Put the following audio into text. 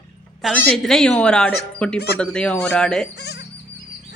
தலைச்சேத்துல இவன் ஒரு ஆடு, குட்டி போட்டதுலேயும் இவன் ஒரு ஆடு.